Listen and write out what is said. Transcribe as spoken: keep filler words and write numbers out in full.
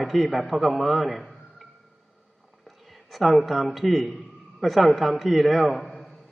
ที่แบบพระกม้าเนี่ย สร้างตามที่เมื่อสร้างตามที่แล้ว